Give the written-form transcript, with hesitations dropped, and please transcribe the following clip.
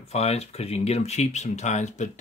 finds because you can get them cheap sometimes, but